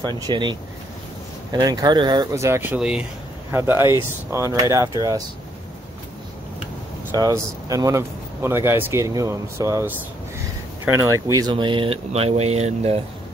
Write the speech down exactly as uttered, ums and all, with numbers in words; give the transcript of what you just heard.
Funchini. And then Carter Hart was actually had the ice on right after us. So I was, and one of one of the guys skating knew him, so I was trying to like weasel my my way in to.